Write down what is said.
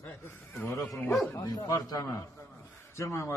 Vă rog frumos, din partea mea, cel mai mare.